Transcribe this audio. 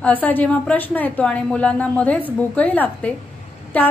असा जेव्हा प्रश्न येतो आणि मुलांना मध्येच भूकही लागते. त्या.